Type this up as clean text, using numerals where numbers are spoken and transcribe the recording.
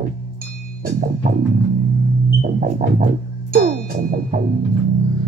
(no speech)